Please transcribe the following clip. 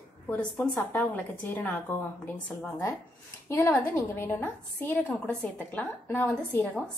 ஒரு ஸ்பூன் சாப்பிட்டா உங்களுக்கு ஜீரணம் ஆகும் அப்படின்னு சொல்லுவாங்க. இதில் வந்து நீங்கள் வேணும்னா சீரகம் கூட சேர்த்துக்கலாம். நான் வந்து சீரகம்